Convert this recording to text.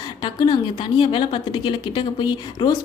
டக்குன்னு அங்கே தனியாக வேலை பார்த்துட்டு கீழே கிட்டக்க போய் ரோஸ்.